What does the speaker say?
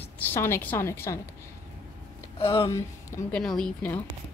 Sonic, Sonic, Sonic. I'm gonna leave now.